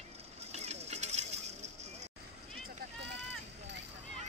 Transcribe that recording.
Takto na.